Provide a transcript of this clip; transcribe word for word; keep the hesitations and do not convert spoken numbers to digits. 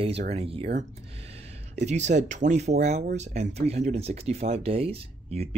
Days are in a year. If you said twenty-four hours and three hundred sixty-five days, you'd be